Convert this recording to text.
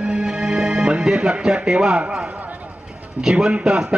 म्हणजेच लक्षात ठेवा, जिवंत असताना.